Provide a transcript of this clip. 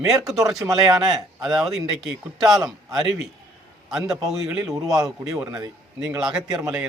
மேற்கு தொடர்ச்சி மலையான, அதாவது இன்றைக்கு குற்றாலம் அருவி அந்த பகுதிகளில் உருவாகக்கூடிய ஒரு நதி. நீங்கள் அகத்தியர் மலை.